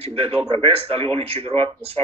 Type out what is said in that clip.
Da je dobra vest, ali oni će verovatno.